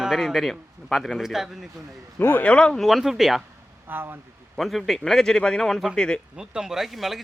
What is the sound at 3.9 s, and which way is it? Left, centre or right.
Speech, right.